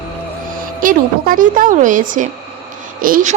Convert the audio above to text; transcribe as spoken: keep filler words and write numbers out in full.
এর উপকারিতাও রয়েছে। এই।